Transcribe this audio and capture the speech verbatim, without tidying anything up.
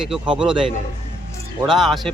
কেউ খবরও দেয় নাই। ওরা আসে।